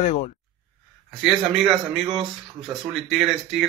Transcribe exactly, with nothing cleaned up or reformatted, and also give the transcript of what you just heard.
De gol. Así es, amigas, amigos, Cruz Azul y Tigres, Tigres.